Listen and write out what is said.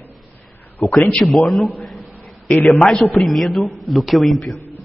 O crente morno, ele é mais oprimido do que o ímpio.